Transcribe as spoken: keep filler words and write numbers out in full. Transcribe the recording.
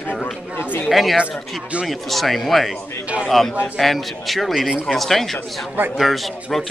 And you have to keep doing it the same way. Um, and cheerleading is dangerous. Right. There's rotation.